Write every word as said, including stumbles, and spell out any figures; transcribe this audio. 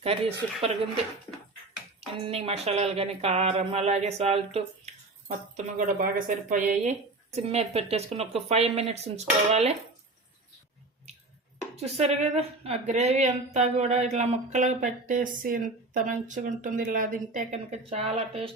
Curry సూపర్గా ఉంది. అన్ని మసాలాలు కానీ, కారం, అలాగే సాల్ట్ మొత్తం కూడా బాగా సరిపోయాయి. సిమ్ మీద పెట్టేసుకుని ఒక ఫైవ్ మినిట్స్ ఉంచుకోవాలి. చూసారు కదా, ఆ గ్రేవీ అంతా కూడా ఇట్లా ముక్కలకు పెట్టేసి ఎంత మంచిగా ఉంటుంది. ఇలా తింటే కనుక చాలా టేస్ట్.